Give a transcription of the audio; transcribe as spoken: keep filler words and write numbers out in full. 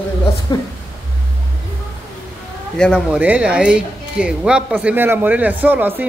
De brazo. Mira la Morelia, ay, qué guapa se mira la Morelia solo así.